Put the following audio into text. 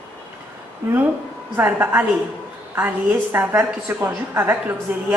Nous, verbe aller. Aller, c'est un verbe qui se conjugue avec l'auxiliaire.